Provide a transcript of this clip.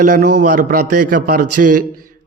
వారు ప్రత్యేకపరిచి.